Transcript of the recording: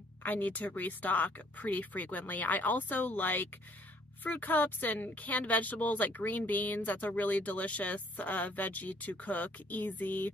I need to restock pretty frequently. I also like fruit cups and canned vegetables like green beans. That's a really delicious veggie to cook, easy.